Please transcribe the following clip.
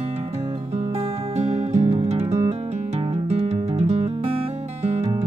(no speech)